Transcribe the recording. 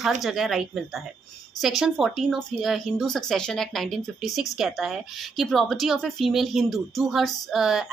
हर जगह राइट मिलता है। Section 14 of Hindu Succession Act 1956 कहता है कि property of a female Hindu to her